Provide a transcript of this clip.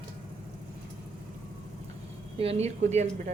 ಈಗ ನೀರು ಕುದಿಯಲು ಬಿಡೋಣ.